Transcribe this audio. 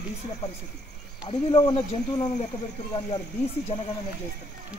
బీసీల పరిస్థితి అడవిలో ఉన్న జంతువులను లెక్క పెడుతున్నారు, కానీ ఇవాళ బీసీ జనగణన చేస్తారు.